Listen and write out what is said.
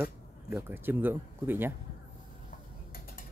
Được chiêm ngưỡng quý vị nhé.